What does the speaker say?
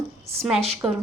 Smash करून.